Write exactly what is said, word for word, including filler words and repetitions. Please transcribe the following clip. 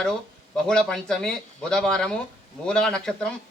బహుళ పంచమి బుధవారము మూలా నక్షత్రం.